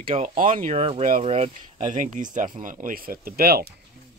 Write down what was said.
Go on your railroad. I think these definitely fit the bill.